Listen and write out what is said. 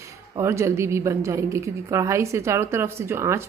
और जल्दी भी बन जाएंगे, क्योंकि कढ़ाई से चारों तरफ से जो आंच।